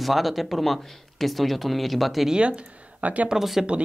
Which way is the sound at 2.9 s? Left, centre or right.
Right.